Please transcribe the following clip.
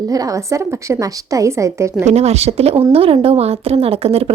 നല്ലൊരു അവസരം പക്ഷെ നഷ്ടമായി സൈത്തേട്ടന്. പിന്നെ വർഷത്തിൽ ഒന്നോ രണ്ടോ മാത്രം നടക്കുന്നൊരു